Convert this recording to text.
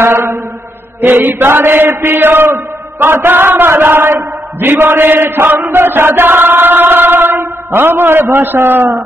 এই প্রাণের প্রিয় কথা মালায় জীবনের ছন্দ সাজায়। আমার ভাষা।